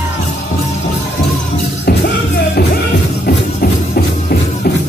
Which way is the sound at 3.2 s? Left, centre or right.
Left.